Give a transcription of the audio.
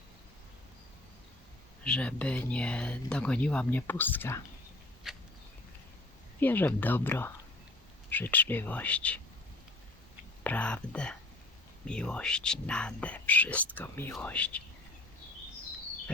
Żeby nie dogoniła mnie pustka. Wierzę w dobro, życzliwość, prawdę, miłość, nade wszystko miłość.